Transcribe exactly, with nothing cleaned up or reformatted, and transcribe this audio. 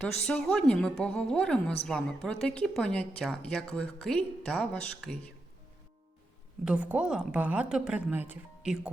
Тож сьогодні ми поговоримо з вами про такі поняття, як легкий та важкий. Довкола багато предметів, і